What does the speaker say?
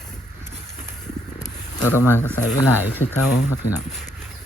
ตกลงมาก็ใช้เวลาอีกคือเก่าครับพี่น้อง